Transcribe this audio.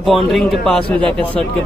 Boundary के पास में जाकर शर्ट के।